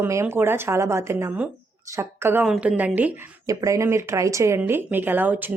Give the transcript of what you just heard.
మేము కూడా చాలా బాగా తిన్నాము. చక్కగా ఉంటుందండి. ఎప్పుడైనా మీరు ట్రై చేయండి, మీకు ఎలా వచ్చిందో.